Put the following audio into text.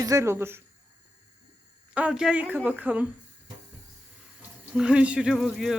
Güzel olur. Al gel yıka bakalım. Şuraya bak ya.